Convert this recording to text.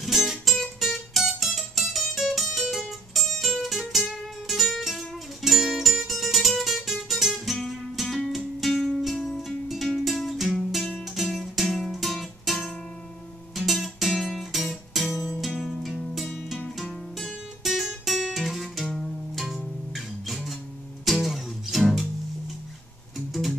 (no speech)